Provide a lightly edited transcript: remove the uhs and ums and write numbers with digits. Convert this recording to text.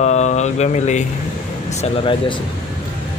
Gue milih seller aja sih.